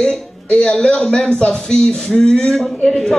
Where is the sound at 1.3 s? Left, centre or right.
Left.